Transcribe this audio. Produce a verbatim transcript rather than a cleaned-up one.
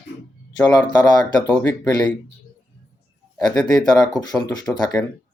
চলার তারা একটা তৌফিক পেলেই এতেতেই তারা খুব সন্তুষ্ট থাকেন।